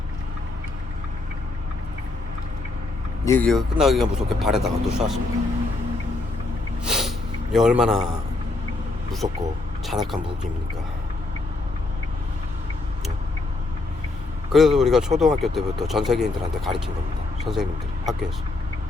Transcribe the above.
얘기가 끝나기가 무섭게 발에다가 또 쐈습니다. 이 얼마나 무섭고 잔악한 무기입니까? 네. 그래서 우리가 초등학교 때부터 전 세계인들한테 가르친 겁니다. 선생님들이 학교에서.